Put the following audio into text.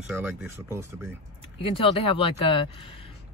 Sound like they're supposed to be. You can tell they have like a